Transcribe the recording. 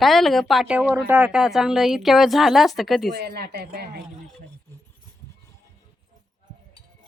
काय झालं ग? पाट्यावर उठा का चांगलं इतक्या वेळ झालं असतं कधीच. पोळ्या लाटाय पाय हाय की नाही खरं.